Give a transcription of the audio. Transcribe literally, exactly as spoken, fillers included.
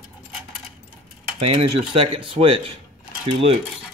Fan is your second switch, two loops.